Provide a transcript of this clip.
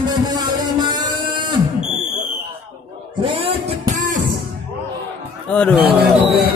25. Cepat. Aduh.